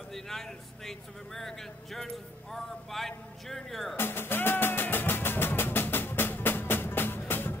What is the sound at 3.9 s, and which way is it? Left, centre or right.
Music, left.